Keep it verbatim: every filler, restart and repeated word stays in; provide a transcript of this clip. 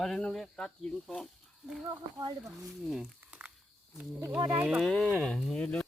ไปน้องเล็กตัดกินพร้อม ดึงออกค่อยๆเลยบ่ อืม ดึงออกได้บ่ นี่ดึง